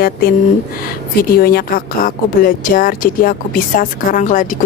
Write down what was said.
Liatin videonya kakak, aku belajar, jadi aku bisa sekarang keladi.